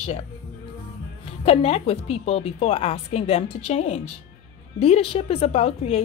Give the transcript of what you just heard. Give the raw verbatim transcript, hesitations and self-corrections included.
Connect with people before asking them to change. Leadership is about creating.